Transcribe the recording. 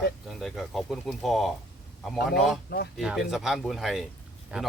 จังใดก็ขอบคุณคุณพ่ออมรเนาะ เนาะ ที่เป็นสะพานบุญให้ ครับ